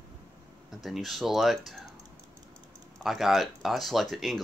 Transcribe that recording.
And then you select, I selected English.